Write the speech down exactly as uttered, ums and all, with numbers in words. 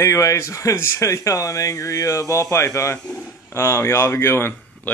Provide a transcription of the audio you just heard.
Anyways, I want to show y'all an angry uh, ball python. Um, y'all have a good one.